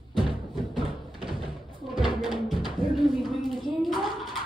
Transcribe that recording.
They're gonna be bringing the candy.